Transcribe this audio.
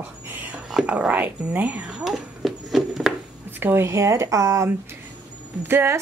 All right, now let's go ahead. This